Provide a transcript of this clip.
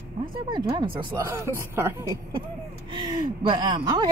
Why is everybody driving so slow? Sorry. But I don't